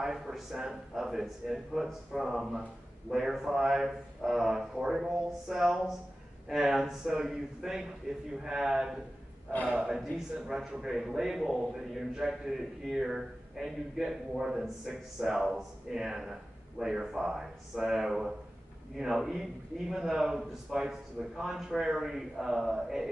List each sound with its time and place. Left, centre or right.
0.0 s a man's voice: centre
9.7 s speech: centre
9.9 s a man's voice: centre